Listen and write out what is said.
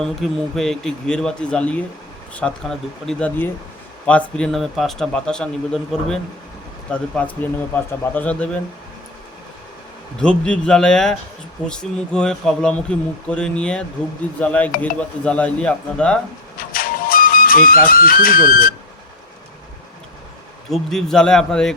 মুখে একটি ঘিয়ের বাতি জ্বালিয়ে 7খানা ধূপকাঠি দিয়ে 5 পীরের নামে 5টা বাতাসা নিবেদন করবেন। তাদের 5 পীরের নামে 5টা বাতাসা দেবেন। ধূপদ্বীপ জ্বালায়া পশ্চিমমুখী হয়ে কবলামুখী মুখ করে নিয়ে ধূপদ্বীপ জ্বালায় ঘিয়ের বাতি জ্বালাইলে আপনারা এই কাজটি শুরু করবেন। ধূপদ্বীপ জ্বালায় আপনারা এই